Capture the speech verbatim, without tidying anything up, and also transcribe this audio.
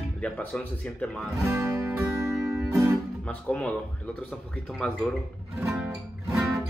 El diapasón se siente más, más cómodo. El otro está un poquito más duro.